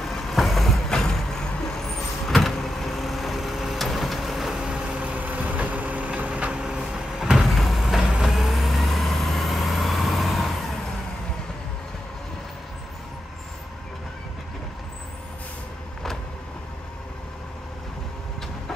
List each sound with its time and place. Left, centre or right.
0.0 s vehicle: centre
4.6 s vehicle: centre
4.9 s vehicle: right; by 10.5 s centre